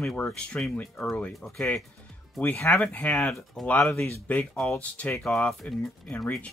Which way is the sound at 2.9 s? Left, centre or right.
Left.